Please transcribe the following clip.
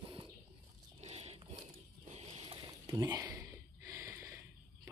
ตัวนี้